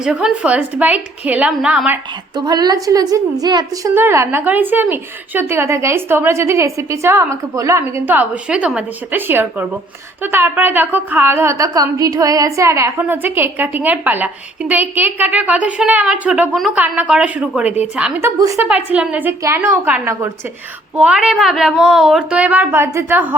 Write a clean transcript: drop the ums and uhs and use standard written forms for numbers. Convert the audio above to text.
যখন first bite খেলাম না, আমার এত ভালো লাগছিল যে নিজে এত সুন্দর রান্না করেছি আমি। সত্যি কথা গাইস, তোমরা যদি রেসিপি চাও আমাকে বলো, আমি কিন্তু অবশ্যই তোমাদের সাথে শেয়ার করব। তো তারপরে দেখো খাওয়া দাওয়া তো কমপ্লিট হয়ে গেছে, আর এখন হচ্ছে কেক কাটিংয়ের পালা। কিন্তু এই কেক কাটার কথা শুনে আমার ছোটো বোনও কান্না করা শুরু করে দিয়েছে। আমি তো বুঝতে পারছিলাম না যে কেন ও কান্না করছে। পরে ভাবলাম ও ওর তো এবার বার্থডেটা।